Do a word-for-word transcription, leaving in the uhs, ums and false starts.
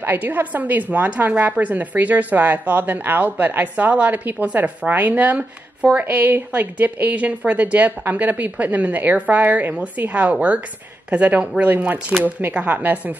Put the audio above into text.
I do have some of these wonton wrappers in the freezer, so I thawed them out, but I saw a lot of people, instead of frying them for a like dip agent for the dip, I'm gonna be putting them in the air fryer and we'll see how it works because I don't really want to make a hot mess in